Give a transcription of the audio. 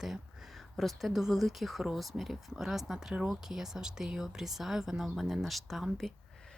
Росте до великих розмірів. Раз на 3 роки я завжди її обрізаю, вона у мене на штамбі.